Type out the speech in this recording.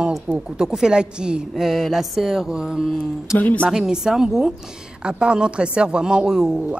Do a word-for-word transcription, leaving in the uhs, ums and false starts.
Tokufelaki euh, la sœur euh, Marie, Marie Misambu. À part notre sœur vraiment oyo.